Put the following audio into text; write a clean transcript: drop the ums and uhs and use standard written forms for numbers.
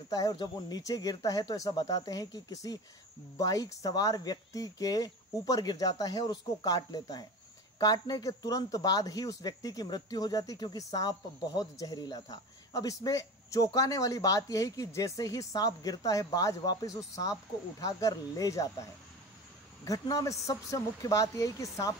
है और जब वो नीचे गिरता है तो ऐसा बताते हैं कि किसी बाइक सवार व्यक्ति के ऊपर गिर जाता है और उसको काट लेता है। काटने के तुरंत बाद ही उस व्यक्ति की मृत्यु हो जाती, क्योंकि सांप बहुत जहरीला था। अब इसमें चौंकाने वाली बात यह है कि जैसे ही सांप गिरता है, बाज वापस उस सांप को उठाकर ले जाता है। घटना में सबसे मुख्य बात यह है कि सांप।